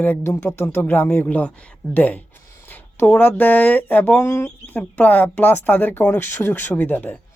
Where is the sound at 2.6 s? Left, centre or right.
Left.